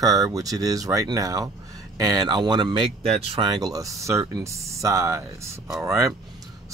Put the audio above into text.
Curve, which it is right now, and I want to make that triangle a certain size. All right.